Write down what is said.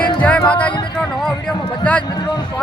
જય માતાજી મિત્રો, નવા વિડીયોમાં બધા જ મિત્રોનું.